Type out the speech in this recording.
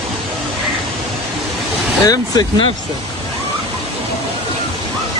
امسك نفسك.